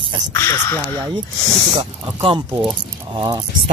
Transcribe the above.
Playái. Itt a Campo, a.